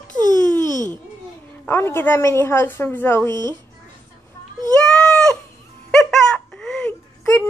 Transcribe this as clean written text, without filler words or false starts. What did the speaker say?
I want to get that many hugs from Zoe. Yay! Good.